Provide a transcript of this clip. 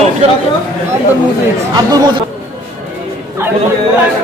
Abdul Majid.